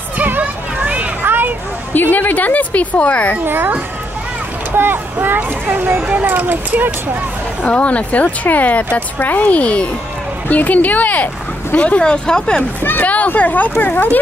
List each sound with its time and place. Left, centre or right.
0.2 s children playing: right
1.2 s a sound: right
2.0 s a woman's voice: left
3.3 s speech: right
7.6 s a woman's voice: left
12.0 s speech: centre
12.8 s a woman's voice: left